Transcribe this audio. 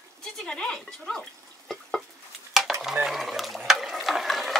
चिची खाने छोरो। नानी।